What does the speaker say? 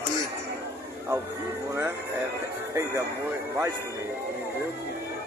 Ao vivo, né? É ainda mais bonito. Eu que